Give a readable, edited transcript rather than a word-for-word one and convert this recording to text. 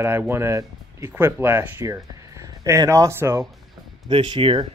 I won at Equip last year. And also this year,